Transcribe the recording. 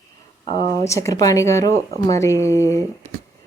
చక్రపాణి గారు మరి.